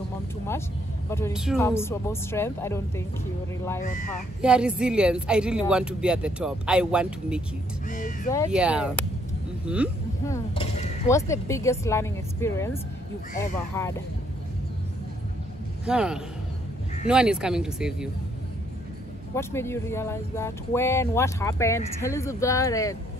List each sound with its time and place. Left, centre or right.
1.3 s speech: centre
3.8 s speech: left
4.4 s speech: centre
7.9 s speech: left
8.5 s speech: centre
10.2 s speech: centre
15.8 s a man's voice: centre
19.3 s speech: centre